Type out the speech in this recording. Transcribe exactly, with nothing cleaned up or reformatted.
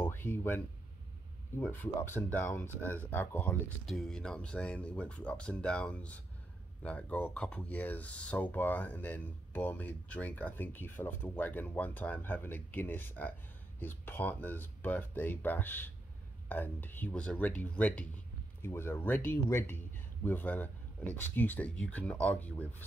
He went, he went through ups and downs as alcoholics do, you know what I'm saying? He went through ups and downs, like go a couple years sober and then boom, he'd drink. I think he fell off the wagon one time having a Guinness at his partner's birthday bash, and he was already ready. He was already ready with a, an excuse that you couldn't argue with.